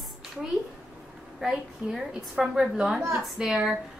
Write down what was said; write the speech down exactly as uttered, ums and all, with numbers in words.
Three right here. It's from Revlon. It's their